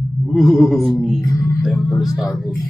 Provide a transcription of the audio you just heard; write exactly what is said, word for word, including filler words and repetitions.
Ooh, Temper Star Wolf.